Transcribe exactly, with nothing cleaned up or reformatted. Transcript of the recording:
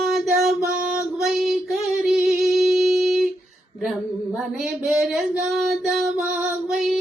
ವಾಗ್ವೈಖರಿ, ಬ್ರಹ್ಮನೆ ಬೆರಗಾದ ವಾಗ್ವೈ.